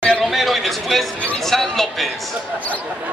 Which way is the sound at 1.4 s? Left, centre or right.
Centre.